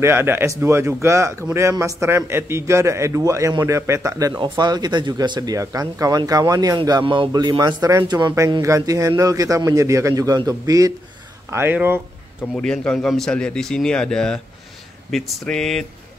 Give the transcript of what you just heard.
Kemudian ada S2 juga, kemudian Master M E3 dan E2 yang model petak dan oval kita juga sediakan. Kawan-kawan yang nggak mau beli Master M cuma pengen ganti handle, kita menyediakan juga untuk Beat, Aerox. Kemudian kawan-kawan bisa lihat di sini ada Beat Street.